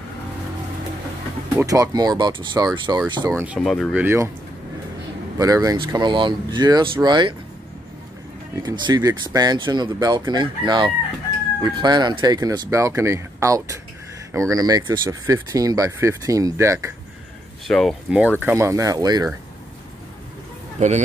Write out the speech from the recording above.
We'll talk more about the Sari Sari store in some other video. But everything's coming along just right. You can see the expansion of the balcony. Now, we plan on taking this balcony out, and we're going to make this a 15 by 15 deck. So more to come on that later. But in